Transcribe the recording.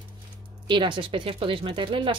Y las especias podéis meterle las